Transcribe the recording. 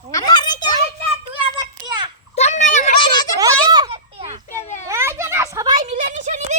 আমার 2000 টিয়া। তোমরা আমার এই যে না সবাই মিলে মিশে নিবি।